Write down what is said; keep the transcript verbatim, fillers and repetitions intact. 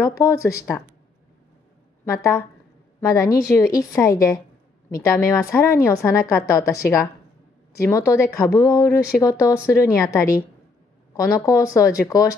ロポーズした。また、まだにじゅういっさいで、見た目はさらに幼かった私が、地元で株を売る仕事をするにあたり、このコースを受講し